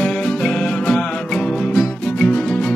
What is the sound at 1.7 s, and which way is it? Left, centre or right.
Music, centre.